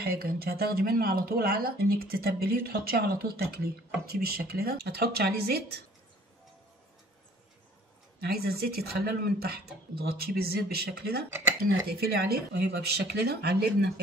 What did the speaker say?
حاجة، انت هتاخدي منه على طول على انك تتبليه وتحطيه على طول تاكليه. حطيه بالشكل ده، هتحطي عليه زيت، عايزه الزيت يتخلله من تحت، اضغطيه بالزيت بالشكل ده. هنا هتقفلي عليه وهيبقى بالشكل ده. علبنا.